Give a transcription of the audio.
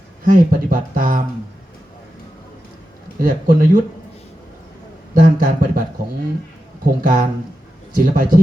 ให้ปฏิบัติตาม เรียกกลยุทธ์ ด้านการปฏิบัติของโครงการศิลปาชีพ